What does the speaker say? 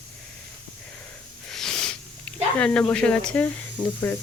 রান্না বসে গেছে দুপুরে।